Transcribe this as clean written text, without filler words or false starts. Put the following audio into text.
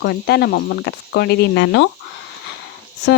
ಅಂತ ನಮ್ಮಮ್ಮನ ಕರ್ಸ್ಕೊಂಡಿದ್ದೀನಿ ನಾನು. ಸೊ.